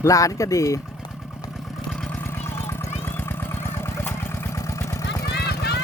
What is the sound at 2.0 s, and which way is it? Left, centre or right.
Vehicle, left.